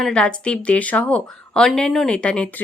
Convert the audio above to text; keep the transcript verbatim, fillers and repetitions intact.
রাজদীপ দে সহ অন্যান্য নেতা নেত্রী।